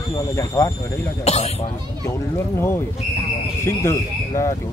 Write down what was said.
Là giải thoát, ở đây là giải thoát khỏi chốn luân hồi sinh tử, là chốn.